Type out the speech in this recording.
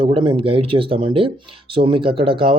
కూడా మేము గైడ్ చేస్తామండి. సో మీకు అక్కడ కావాల్సిన.